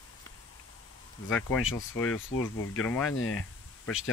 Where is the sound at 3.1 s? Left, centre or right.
Left.